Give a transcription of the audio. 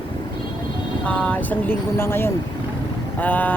Isang linggo na ngayon.